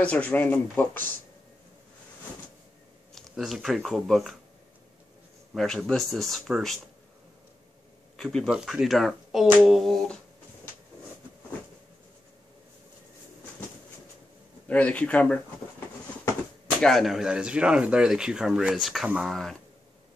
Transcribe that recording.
There's random books. This is a pretty cool book. We actually list this first. Coopy book, pretty darn old. Larry the Cucumber. You gotta know who that is. If you don't know who Larry the Cucumber is, come on.